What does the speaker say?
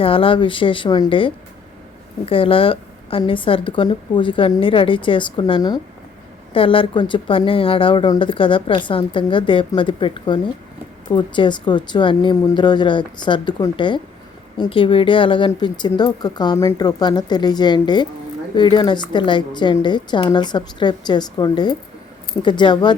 చాలా విశేషం అండి. ఇంకా ఇలా అన్నీ సర్దుకొని పూజకి అన్నీ రెడీ చేసుకున్నాను. తెల్లారి కొంచెం పని హడావుడి ఉండదు కదా, ప్రశాంతంగా దీపం అది పెట్టుకొని పూజ చేసుకోవచ్చు అన్నీ ముందు రోజు సర్దుకుంటే. ఇంక ఈ వీడియో ఎలాగనిపించిందో ఒక కామెంట్ రూపాన తెలియజేయండి. వీడియో నచ్చితే లైక్ చేయండి, ఛానల్ సబ్స్క్రైబ్ చేసుకోండి. ఇంకా జవ్వా.